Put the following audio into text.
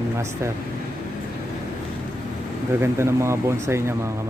Master. Gaganda ng mga bonsai niya mga.